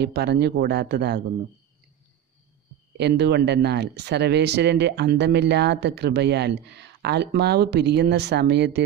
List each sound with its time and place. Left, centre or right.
0.0 s speech: right
3.0 s speech: right